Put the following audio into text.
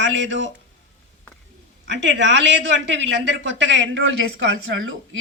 రాలేదు అంటే వీళ్ళందరూ కొత్తగా ఎన్రోల్ చేసుకోవాల్సిన వాళ్ళు.